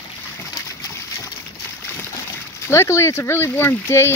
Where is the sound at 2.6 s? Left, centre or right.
Left.